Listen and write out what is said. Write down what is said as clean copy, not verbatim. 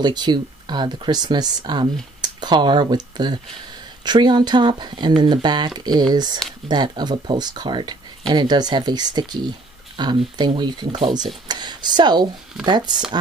Really cute, the Christmas car with the tree on top, and then the back is that of a postcard, and it does have a sticky thing where you can close it. So that's